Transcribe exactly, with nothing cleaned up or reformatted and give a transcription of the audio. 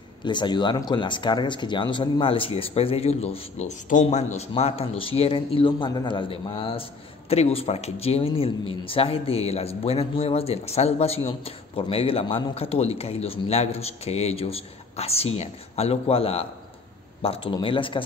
Les ayudaron con las cargas que llevan los animales y después de ellos los, los toman, los matan, los hieren y los mandan a las demás tribus para que lleven el mensaje de las buenas nuevas de la salvación por medio de la mano católica y los milagros que ellos hacían. A lo cual a Bartolomé Las Casas